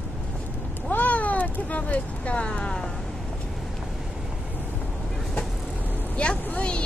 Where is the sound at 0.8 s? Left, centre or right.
Left.